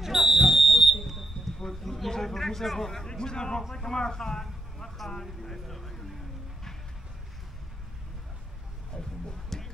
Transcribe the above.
Goed, moest even, kom maar.